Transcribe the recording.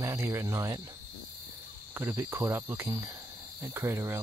Out here at night, got a bit caught up looking at Craterellus.